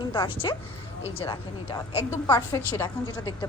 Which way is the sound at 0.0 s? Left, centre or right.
Centre.